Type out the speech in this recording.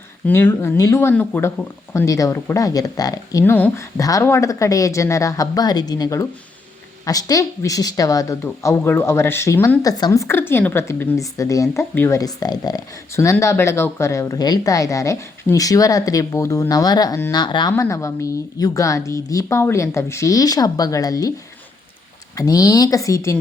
ನಿಲುವನ್ನು ಕೂಡ ಹೊಂದಿದವರು ಕೂಡ ಆಗಿರ್ತಾರೆ. ಇನ್ನು ಧಾರವಾಡದ ಕಡೆಯ ಜನರ ಹಬ್ಬ ಹರಿದಿನಗಳು ಅಷ್ಟೇ ವಿಶಿಷ್ಟವಾದದ್ದು. ಅವುಗಳು ಅವರ ಶ್ರೀಮಂತ ಸಂಸ್ಕೃತಿಯನ್ನು ಪ್ರತಿಬಿಂಬಿಸ್ತದೆ ಅಂತ ವಿವರಿಸ್ತಾ ಇದ್ದಾರೆ. ಸುನಂದಾ ಬೆಳಗಾವ್ಕರ್ ಅವರು ಹೇಳ್ತಾ ಇದ್ದಾರೆ, ಶಿವರಾತ್ರಿ ಇರ್ಬೋದು, ರಾಮನವಮಿ, ಯುಗಾದಿ, ದೀಪಾವಳಿ ಅಂತ ವಿಶೇಷ ಹಬ್ಬಗಳಲ್ಲಿ ಅನೇಕ ಸಿಹಿ.